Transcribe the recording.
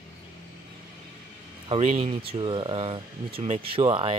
I really need to make sure I